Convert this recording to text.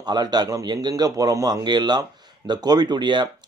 அலர்ட்டாக இருக்கணும். எங்கெங்கே போகிறோமோ அங்கெல்லாம் இந்த கோவிட்டுடைய